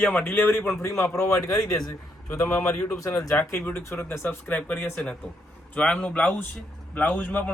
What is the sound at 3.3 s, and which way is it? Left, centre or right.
A man's voice, left.